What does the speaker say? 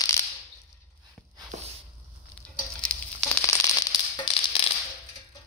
(no speech)